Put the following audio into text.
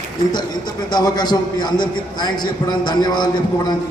ఇంత ఇంత పెద్ద అవకాశం మీ అందరికీ thanks చెప్పడానికి, ధన్యవాదాలు చెప్పుకోవడానికి.